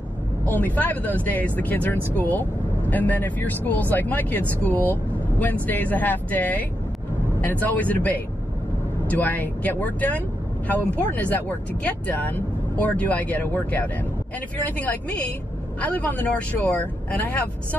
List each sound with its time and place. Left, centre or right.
0.5 s speech: left
7.6 s speech: left